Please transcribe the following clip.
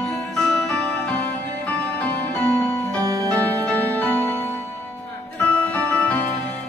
(no speech)